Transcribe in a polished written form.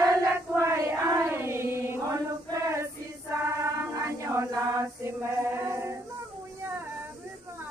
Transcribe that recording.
Lekwai ai ngoluke sisang anyona sime.